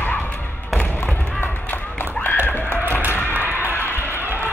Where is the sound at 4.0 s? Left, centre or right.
Left.